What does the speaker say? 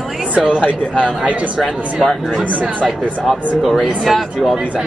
So like, I just ran the Spartan race. It's like this obstacle race where you do all these.